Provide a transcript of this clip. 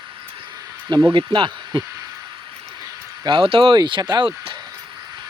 Namugit na. Kautoy, shout out.